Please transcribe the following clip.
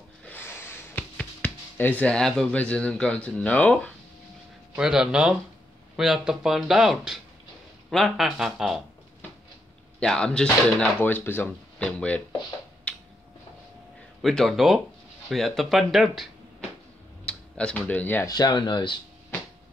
Is there ever resident going to know? We don't know. We have to find out. Yeah, I'm just doing that voice because I'm being weird. We don't know. We have to find out. That's what I'm doing. Yeah, Sharon knows.